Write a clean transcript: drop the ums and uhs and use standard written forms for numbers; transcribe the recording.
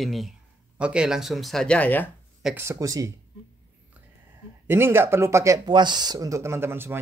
ini. Oke, langsung saja ya, eksekusi. Ini nggak perlu pakai puas untuk teman-teman semuanya.